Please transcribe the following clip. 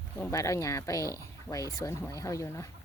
ลุงบัตรเอาหญ้าไปไว้สวนหวยเฮาอยู่เนาะ